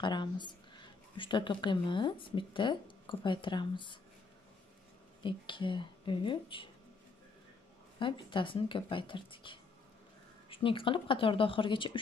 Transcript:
Chiqaramiz. 3 ta to'qiymiz, bitta ko'paytiramiz. 2, 3 va bittasini ko'paytirdik. Shunday qilib qatorda oxirigacha.